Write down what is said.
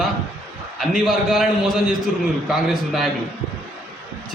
అన్ని వర్గాలను మోసం చేస్తున్నారు మీరు కాంగ్రెస్ నాయకులు.